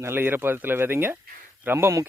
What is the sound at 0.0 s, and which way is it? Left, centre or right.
Speech, right.